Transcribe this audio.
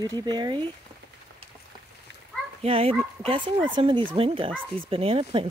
Beautyberry. Yeah, I'm guessing with some of these wind gusts, these banana plants